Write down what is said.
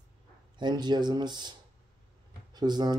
Hem cihazımız hızlandı.